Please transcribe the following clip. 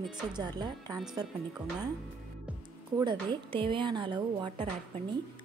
Mixer ஜாரில் transfer பண்ணிக்கோங்க. கூடவே தேவையான அளவு வாட்டர் ஆட் பண்ணி.